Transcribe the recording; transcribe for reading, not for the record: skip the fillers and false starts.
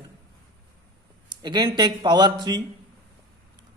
Again take power 3.